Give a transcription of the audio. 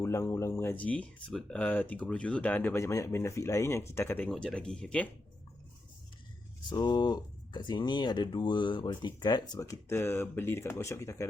Ulang-ulang mengaji sebut 30 juzuk dan ada banyak-banyak benefit lain yang kita akan tengok sekejap lagi, okey. So kat sini ada dua warranty card sebab kita beli dekat Go Shop, kita akan